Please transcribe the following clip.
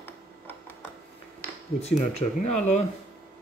Puțină cerneală.